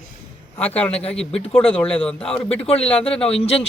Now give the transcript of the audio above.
ಆ ಕಾರಣಕ್ಕಾಗಿ ಬಿಟ್ಕೊಡೋದು ಒಳ್ಳೆಯದು ಅಂತ. ಅವ್ರು ಬಿಟ್ಕೊಳ್ಳಿಲ್ಲ ಅಂದರೆ ನಾವು ಇಂಜಂಕ್ಷನ್.